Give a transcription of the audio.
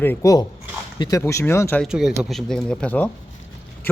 있고 밑에 보시면 자, 이쪽에서 보시면 되겠네요. 옆에서.